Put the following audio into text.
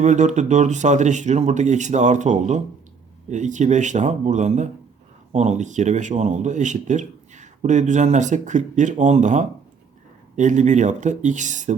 Bölü 4'te 4'ü sadeleştiriyorum. Buradaki eksi de artı oldu. 2, 5 daha. Buradan da 10 oldu. 2 kere 5 10 oldu. Eşittir. Burayı düzenlersek 41, 10 daha 51 yaptı. X de.